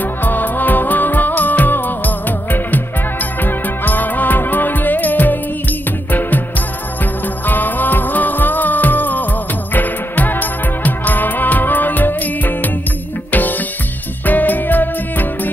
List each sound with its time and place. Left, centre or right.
0.0 s music: left
7.4 s music: left